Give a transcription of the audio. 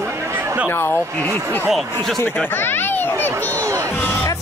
No. No. Well, just the good kind.